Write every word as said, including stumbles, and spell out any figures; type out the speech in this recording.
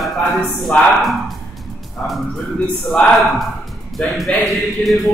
Tá desse lado, tá? O joelho desse lado já impede ele querer voltar.